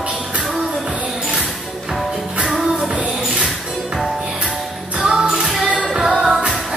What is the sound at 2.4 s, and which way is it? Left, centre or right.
Music, centre.